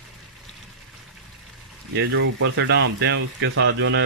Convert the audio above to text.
ये जो ऊपर से डालते हैं उसके साथ जो है ना।